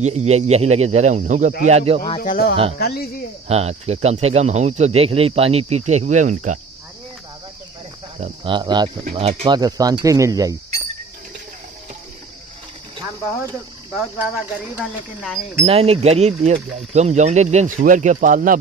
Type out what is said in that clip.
यही लगे जरा उन्हों को पिया दो। हाँ चलो। हाँ। कर लीजिए। हाँ, तो कम से कम हम तो देख ले पानी पीते हुए उनका। अरे बाबा, तुम परेशान। तो आत्मा को शांति मिल जाई। हम बहुत बहुत बाबा गरीब हैं, लेकिन नहीं। नहीं नहीं, गरीब ये तुम जौने दिन सुअर के पालना।